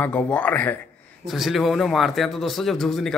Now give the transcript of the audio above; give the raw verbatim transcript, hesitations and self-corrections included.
गवार है, तो इसलिए वो उन्हें मारते हैं। तो दोस्तों जब दूध निकाल।